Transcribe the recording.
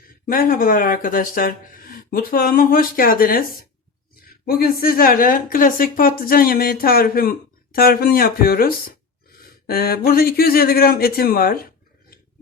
Merhabalar arkadaşlar. Mutfağıma hoş geldiniz. Bugün sizlerle klasik patlıcan yemeği tarifini yapıyoruz. Burada 250 gram etim var.